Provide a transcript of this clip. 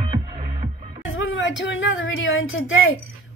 Welcome back to another video, and today